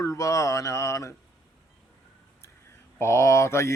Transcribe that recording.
കൊള്ളുവാനാണ്. പാതയിൽ.